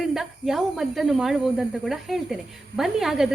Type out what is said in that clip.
ಯಾವ ಮದ್ದನ್ನು ಮಾಡಬಹುದು ಅಂತ ಕೂಡ ಹೇಳ್ತೇನೆ. ಬನ್ನಿ ಹಾಗಾದರೆ.